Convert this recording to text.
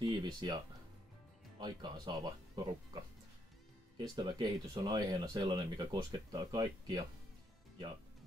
Tiivis ja aikaansaava porukka. Kestävä kehitys on aiheena sellainen, mikä koskettaa kaikkia ja